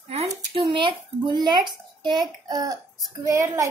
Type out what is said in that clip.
And to make bullets, take a square like.